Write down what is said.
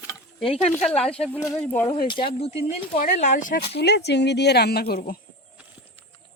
এইখানকার লাল শাকগুলো বেশ বড় হয়েছে, আর 2-3 দিন পরে লাল শাক তুলে চিংড়ি দিয়ে রান্না করব।